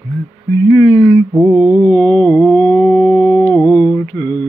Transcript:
Missing water.